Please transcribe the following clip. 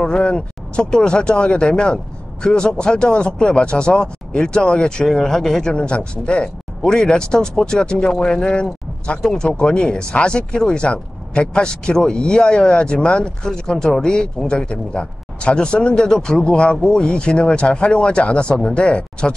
은 속도를 설정하게 되면 그 설정한 속도에 맞춰서 일정하게 주행을 하게 해주는 장치인데, 우리 렉스턴 스포츠 같은 경우에는 작동 조건이 40km 이상 180km 이하여야지만 크루즈 컨트롤이 동작이 됩니다. 자주 쓰는데도 불구하고 이 기능을 잘 활용하지 않았었는데 저